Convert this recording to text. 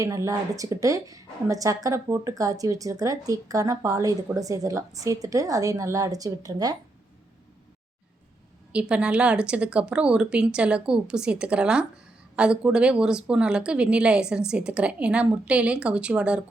நல்லா அடிச்சுக்கிட்டு நம்ம சர்க்கரை போட்டு காய்ச்சி வச்சுருக்கிற திக்கான பாலை இது கூட சேர்த்துடலாம். சேர்த்துட்டு அதையும் நல்லா அடித்து விட்டுருங்க. இப்போ நல்லா அடித்ததுக்கப்புறம் ஒரு பிஞ்ச் அளவுக்கு உப்பு சேர்த்துக்கிறலாம். அது கூடவே ஒரு ஸ்பூன் அளவுக்கு வெண்ணிலா எசன்ஸ் சேர்த்துக்கிறேன். ஏன்னா முட்டையிலையும் கவுச்சி வாடை இருக்கும்.